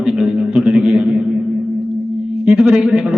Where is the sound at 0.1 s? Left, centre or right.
Centre.